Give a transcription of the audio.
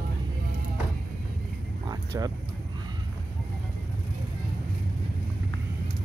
Macet.